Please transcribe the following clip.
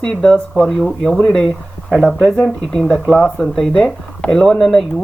Does for you every day and present it in the class ಅಂತ ಇದೆ. ಎಲ್ಲವನ್ನನ್ನು.